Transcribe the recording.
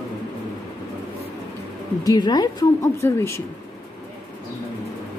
Derived from observation.